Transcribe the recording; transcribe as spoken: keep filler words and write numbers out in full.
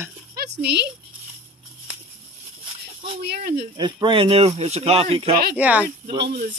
That's neat. Well, we are in the. It's brand new. It's a coffee cup. Yeah. The home of the